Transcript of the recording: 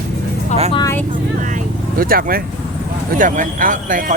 เขาควาย รู้จักไหม รู้จักไหมเอาไหนขอ